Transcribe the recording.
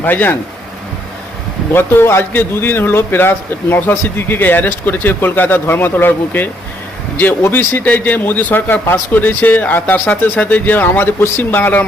ভাইজান, গত আজকে দুদিন হলো প্রায় নওশাদ সিদ্দিকীকে অ্যারেস্ট করেছে কলকাতা ধর্মতলার বুকে। যে ওবিসিটাই যে মোদী সরকার পাস করেছে, আর তার সাথে সাথে যে আমাদের পশ্চিমবাংলার